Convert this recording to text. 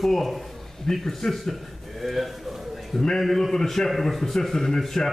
4, be persistent. The man that looked for the shepherd was persistent in this chapter.